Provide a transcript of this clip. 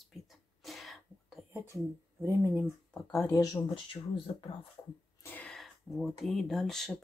Спит. Вот, а я тем временем пока режу борщевую заправку. Вот, и дальше.